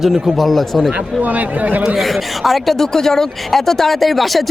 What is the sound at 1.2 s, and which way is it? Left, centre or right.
Speech, right.